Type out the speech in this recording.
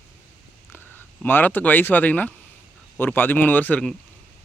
மரத்துக்கு வயசு பார்த்திங்கன்னா ஒரு 13 வருஷம் இருக்குங்க.